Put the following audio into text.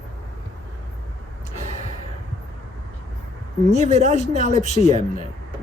Niewyraźny, ale przyjemny.